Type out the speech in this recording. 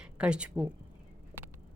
കഴിച്ചു പോകും.